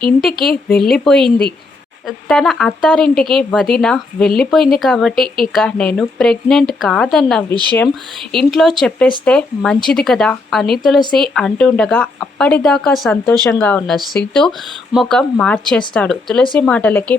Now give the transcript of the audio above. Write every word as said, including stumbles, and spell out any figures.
ఇంటికి వెళ్ళిపోయింది. తన అత్తారింటికి వదిన వెళ్ళిపోయింది కాబట్టి ఇక నేను ప్రెగ్నెంట్ కాదన్న విషయం ఇంట్లో చెప్పేస్తే మంచిది కదా అని తులసి అంటుండగా అప్పటిదాకా సంతోషంగా ఉన్న సిద్ధు ముఖం మార్చేస్తాడు తులసి మాటలకి.